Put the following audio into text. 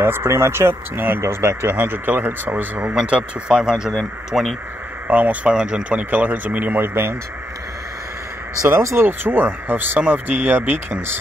That's pretty much it. Now it goes back to 100 kilohertz. I went up to 520, or almost 520 kilohertz, a medium wave band. So that was a little tour of some of the beacons.